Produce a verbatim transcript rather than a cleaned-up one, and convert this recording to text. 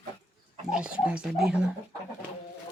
Вже сюди забігла.